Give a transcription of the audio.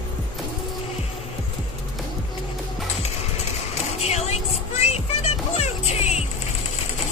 Killing spree for the blue team!